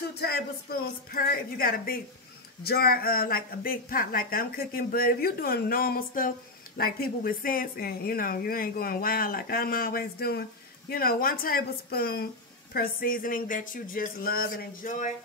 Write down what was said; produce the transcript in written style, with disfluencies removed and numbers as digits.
2 tablespoons per if you got a big jar, like a big pot like I'm cooking. But if you're doing normal stuff, like people with sense and, you know, you ain't going wild like I'm always doing, you know, 1 tablespoon per seasoning that you just love and enjoy.